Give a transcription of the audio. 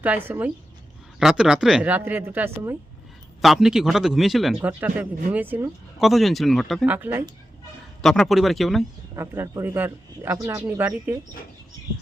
2টার সময়। রাত্রে? রাত্রে 2টার সময়। তা আপনি কি ঘরটাতে ঘুমিয়েছিলেন? ঘরটাতে ঘুমিয়েছিল। কতজন ছিলেন ঘরটাতে? আকলাই। তো আপনার পরিবারে কেউ নাই? আপনার পরিবার আপনি বাড়িতে।